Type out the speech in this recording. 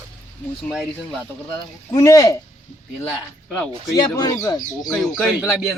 Bourse મારી છે ને વાતો કરતા હતા. કુને? પેલા. પેલા ઓકઈ. ચિયા પાણી પણ. ઓકઈ ઓકઈ. પેલા બે.